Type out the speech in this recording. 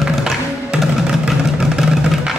(no speech)